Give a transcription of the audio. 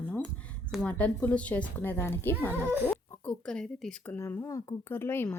So mutton పులుసు చేసుకునేదానికి మనకు cooker అయితే తీసుకున్నాము. ఆ కుక్కర్లో ఈ